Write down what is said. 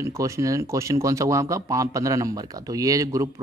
Question कौन सा हुआ आपका 15 नंबर का। तो ये ग्रुप।